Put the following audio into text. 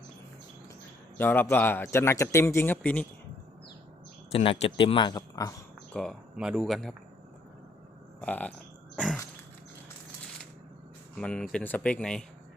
ยอมรับว่าจะหนักจะเต็มจริงครับปีนี้ จะหนักจะเต็มมากครับเอาก็มาดูกันครับ ว่า มันเป็นสเปคไหน